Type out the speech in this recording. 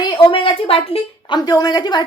आणि ओमेगाची बाटली, आमच्या ओमेगाची बाटली.